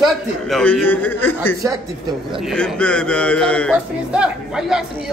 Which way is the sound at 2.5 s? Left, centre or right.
Centre.